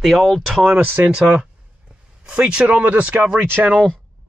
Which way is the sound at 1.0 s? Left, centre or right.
Centre.